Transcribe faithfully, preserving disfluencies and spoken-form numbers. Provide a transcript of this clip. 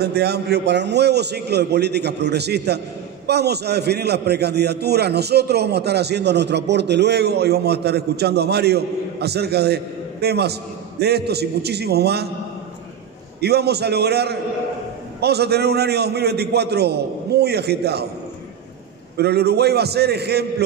Frente Amplio para un nuevo ciclo de políticas progresistas. Vamos a definir las precandidaturas, nosotros vamos a estar haciendo nuestro aporte luego y vamos a estar escuchando a Mario acerca de temas de estos y muchísimos más. Y vamos a lograr, vamos a tener un año dos mil veinticuatro muy agitado, pero el Uruguay va a ser ejemplo.